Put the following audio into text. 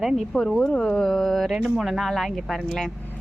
இப்போ ஒரு 2-3 நாளாக இங்கே பாருங்களேன்.